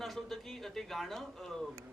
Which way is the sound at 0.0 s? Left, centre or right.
Centre.